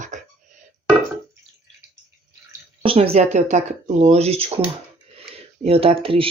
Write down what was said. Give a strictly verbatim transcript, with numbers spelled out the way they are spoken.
Можна взяти отак ложечку і отак трішки.